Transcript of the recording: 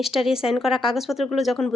Starry sign করা কাগজপত্রগুলো যখন।